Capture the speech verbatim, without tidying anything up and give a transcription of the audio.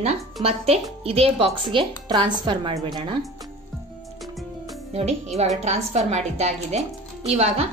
ಮತ್ತೆ ಇದೇ ಬಾಕ್ಸ್ಗೆ ಟ್ರಾನ್ಸ್ಫರ್ ಮಾಡಿಬಿಡೋಣ. ನೋಡಿ, ಇವಾಗ ಟ್ರಾನ್ಸ್ಫರ್ ಮಾಡಿದ್ದಾಗಿದೆ. ಇವಾಗ.